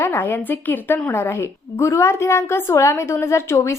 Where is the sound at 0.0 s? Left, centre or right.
Left.